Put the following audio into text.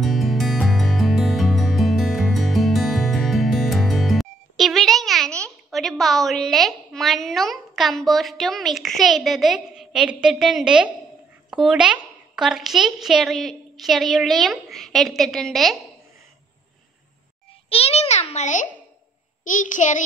ഇവിടെ ഞാൻ ഒരു ബൗളിൽ മണ്ണും കമ്പോസ്റ്റും മിക്സ് ചെയ്തത് എടുത്തിട്ടുണ്ട്. കൂടെ കുറച്ച് ചെറിയുള്ളിയും എടുത്തിട്ടുണ്ട്. ഇനി നമ്മൾ ഈ ചെറിയ